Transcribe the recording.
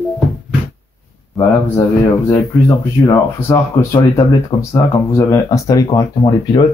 Bah là vous avez plus d'amplitude. Alors il faut savoir que sur les tablettes comme ça, quand vous avez installé correctement les pilotes,